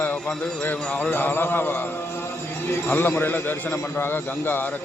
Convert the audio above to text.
உட்காந்து அழகாக நல்ல முறையில் தரிசனம் பண்ணுறாங்க. கங்கா ஆரத்தி.